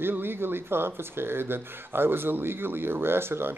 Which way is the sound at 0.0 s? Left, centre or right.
Right.